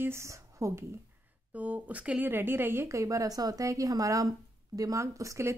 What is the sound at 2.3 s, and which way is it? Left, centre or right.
A woman's voice, right.